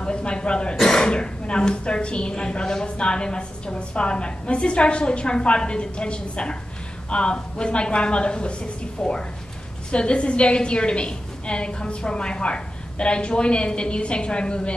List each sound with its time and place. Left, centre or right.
0.0 s a woman's voice: left